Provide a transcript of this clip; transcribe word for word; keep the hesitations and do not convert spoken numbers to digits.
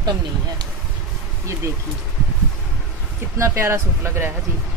कम नहीं है। ये देखिए कितना प्यारा सूट लग रहा है जी।